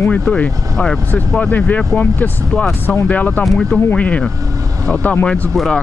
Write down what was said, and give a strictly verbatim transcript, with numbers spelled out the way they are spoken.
Muito aí. Olha, vocês podem ver como que a situação dela tá muito ruim. Olha o tamanho dos buracos.